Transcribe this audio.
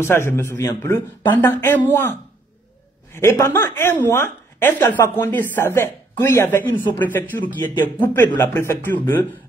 Ça, je ne me souviens plus, pendant un mois. Et pendant un mois, est-ce qu'Alpha Condé savait qu'il y avait une sous-préfecture qui était coupée de la préfecture de